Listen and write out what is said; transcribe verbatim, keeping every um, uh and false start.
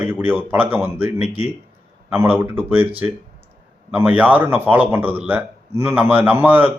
வைக்கக்கூடிய ஒரு பழக்கம் வந்து இன்றைக்கி நம்மளை விட்டுட்டு போயிடுச்சு. நம்ம யாரும் நான் ஃபாலோ பண்ணுறதில்ல. இன்னும் நம்ம நம்ம.